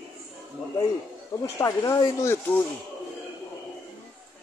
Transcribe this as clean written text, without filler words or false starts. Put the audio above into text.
Bota aí. Tô no Instagram e no YouTube.